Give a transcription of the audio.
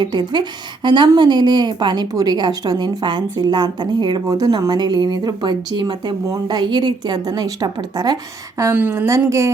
ಇಟ್ಟಿದ್ವಿ. ನಮ್ಮ ಮನೇಲಿ ಪಾನಿಪುರಿಗೆ ಅಷ್ಟೊಂದೇನು ಫ್ಯಾನ್ಸ್ ಇಲ್ಲ ಅಂತಲೇ ಹೇಳ್ಬೋದು. ನಮ್ಮ ಮನೇಲಿ ಏನಿದ್ರು ಬಜ್ಜಿ ಮತ್ತು ಬೋಂಡ ಈ ರೀತಿಯಾದನ್ನು ಇಷ್ಟಪಡ್ತಾರೆ. ನನಗೆ.